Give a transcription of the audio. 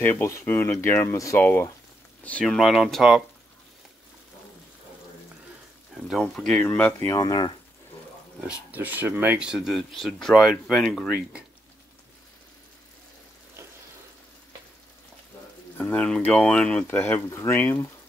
Tablespoon of garam masala. See them right on top? And don't forget your methi on there. This shit makes it, it's a dried fenugreek. And then we go in with the heavy cream.